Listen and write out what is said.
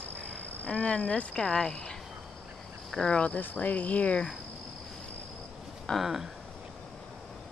And then this guy, girl, this lady here.